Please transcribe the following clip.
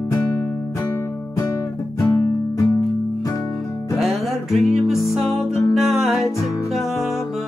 Well, I dream I saw the knights in armor.